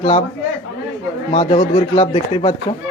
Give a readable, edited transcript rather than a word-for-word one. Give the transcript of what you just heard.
Club, মা জগৎগৌরী club দেখতেই পাচ্ছ।